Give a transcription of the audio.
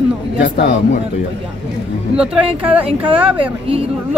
No, ya estaba muerto ya. Lo traen en cadáver y lo